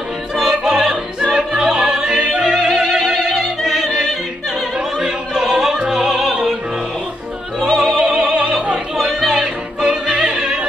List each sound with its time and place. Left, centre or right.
0.4 s opera: centre
1.7 s music: centre
4.7 s opera: right
5.9 s music: centre
7.6 s music: centre
8.0 s opera: right
9.3 s music: right